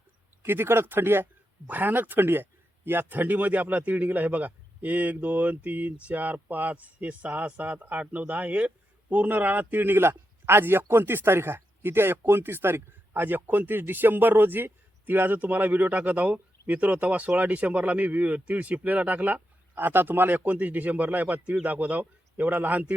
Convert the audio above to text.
किती कडक थंडी आहे, भयानक थंडी आहे. या थंडीमध्ये आपला तीळ निघाला. हे बघा, 1, 2, 3, 4, 5, हे 6, 7, 8, 9, 10, हे पूर्ण रानात तीळ निघाला. आज 29 तारीख आहे. किती आहे? 29 तारीख. आज 29 डिसेंबर रोजी तिळाचं तुम्हाला व्हिडिओ टाकत आहो मित्र. तेव्हा 16 डिसेंबरला मी तीळ शिपलेला टाकला. आता तुम्हाला 29 डिसेंबरला हे पहा तीळ दाखवत आहो. एवढा लहान तीळ.